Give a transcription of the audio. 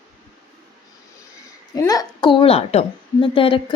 ഇന്ന് കൂളാട്ടോ, ഇന്ന് തിരക്ക്.